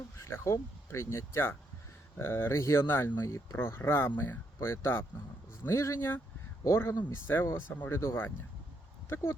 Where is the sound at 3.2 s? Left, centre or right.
Left.